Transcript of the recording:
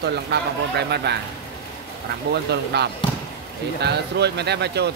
ទល់នឹង10បងប្អូនប្រិយមិត្តបាទ9ទល់នឹង10តើស្រួចមែនទេបាទចូល។